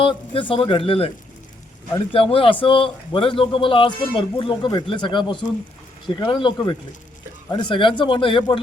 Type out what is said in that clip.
ते सर्व घडलेलं आहे. आणि त्यामुळे असं बरेच लोक मला आज पण भरपूर लोक भेटले, सकाळपासून शेकडाने लोक भेटले आणि सगळ्यांचं म्हणणं हे पडलं.